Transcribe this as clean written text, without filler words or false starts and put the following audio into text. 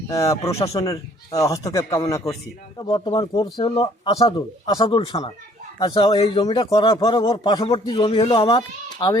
প্রশাসনের হস্তক্ষেপ কামনা করছি। বর্তমান করছে হলো আসাদুল সানা। আচ্ছা, এই জমিটা করার পরে ওর পার্শ্ববর্তী জমি হলো আমার। আমি।